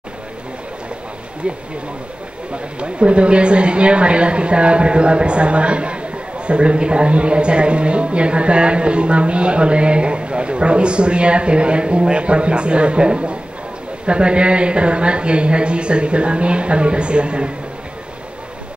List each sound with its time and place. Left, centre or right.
1.4 s speech: right